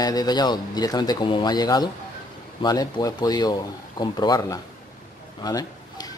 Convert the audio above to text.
Detallado directamente como me ha llegado, ¿vale? Pues he podido comprobarla, ¿vale?